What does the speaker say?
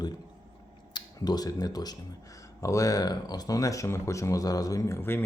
Досить неточними. Але основне, що ми хочемо зараз виміряти,